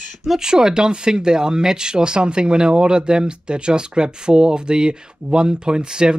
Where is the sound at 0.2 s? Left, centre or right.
Centre.